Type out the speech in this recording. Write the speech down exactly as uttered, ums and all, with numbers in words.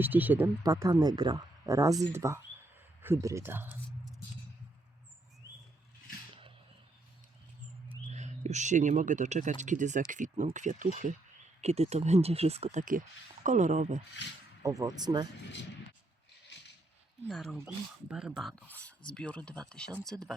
Siedem Pata Negra razy dwa hybryda. Już się nie mogę doczekać, kiedy zakwitną kwiatuchy, kiedy to będzie wszystko takie kolorowe, owocne. Na rogu Barbados, zbiór dwa tysiące dwudziesty.